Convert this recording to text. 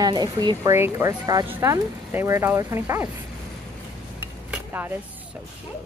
And if we break or scratch them, they were $1.25. That is so cute.